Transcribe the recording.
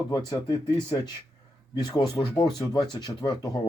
20 тисяч військовослужбовців 24-го.